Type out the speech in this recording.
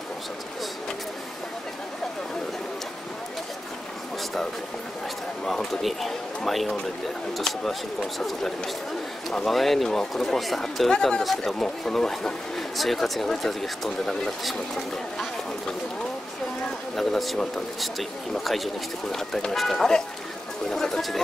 コンサートです。ポスターでありました。まあ本当に満員御礼で本当に素晴らしいコンサートでありました。まあ、我が家にもこのポスター貼っておいたんですけども、この前の強い風が吹いた時吹っ飛んでなくなってしまったんで、本当になくなってしまったんで、ちょっと今会場に来てこれ貼ってありましたので、こういうような形で。